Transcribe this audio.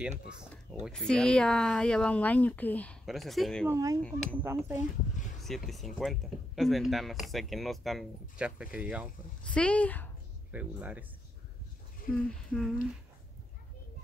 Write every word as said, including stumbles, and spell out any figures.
Ocho. Sí, ya, ya va un año que... sí, Por eso te digo. Va un año cuando compramos allá. siete cincuenta. Las uh-huh. ventanas, o sea que no están chafa que digamos. Pues. Sí. Regulares. Uh-huh.